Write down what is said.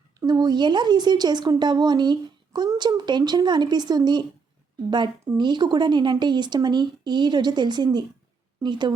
నువ్వు ఎలా రిసీవ్ చేసుకుంటావో అని కొంచెం టెన్షన్గా అనిపిస్తుంది. బట్ నీకు కూడా నేనంటే ఇష్టమని ఈరోజు తెలిసింది. నీతో.